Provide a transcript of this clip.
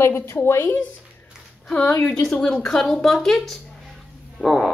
Play with toys? Huh? You're just a little cuddle bucket? Aw.